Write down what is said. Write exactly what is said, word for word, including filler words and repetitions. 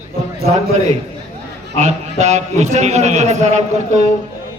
जानबरे. आता कुस्ती बघा. इचलकरंजीला सराव करतो.